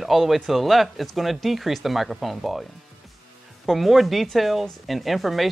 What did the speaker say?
All the way to the left, it's going to decrease the microphone volume. For more details and information